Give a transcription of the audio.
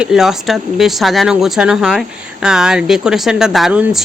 লজটা বেশ সাজানো গোছানো হয় আর ডেকোরেশনটা দারুণ।